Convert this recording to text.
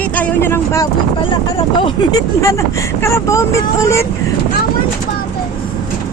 Ayaw niya ng baboy pala. Carabao meat na. Carabao meat ulit. I want bubbles.